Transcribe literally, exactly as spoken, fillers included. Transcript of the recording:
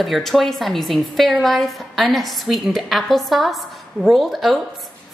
Of your choice. I'm using Fairlife unsweetened applesauce, rolled oats,